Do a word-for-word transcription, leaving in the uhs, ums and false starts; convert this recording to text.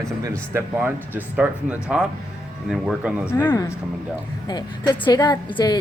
Something to step on to just start from the top and then work on those negatives coming down. 네, 그래서 제가 이제.